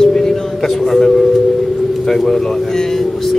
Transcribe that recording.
Really nice. That's what I remember. They were like that. Yeah. What's